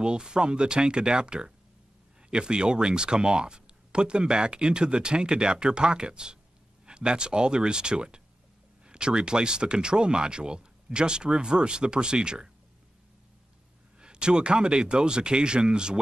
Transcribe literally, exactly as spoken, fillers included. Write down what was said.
From the tank adapter. If the O-rings come off, put them back into the tank adapter pockets. That's all there is to it. To replace the control module, just reverse the procedure. To accommodate those occasions